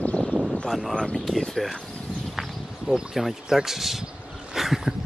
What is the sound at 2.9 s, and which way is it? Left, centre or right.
Speech, centre.